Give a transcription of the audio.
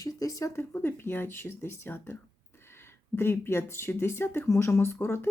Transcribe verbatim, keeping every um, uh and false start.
Шістдесятих буде п'ять шістдесятих. Дріб п'ять шістдесятих можемо скоротити.